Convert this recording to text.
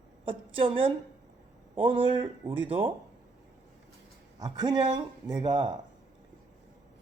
어쩌면 오늘 우리도 그냥 내가.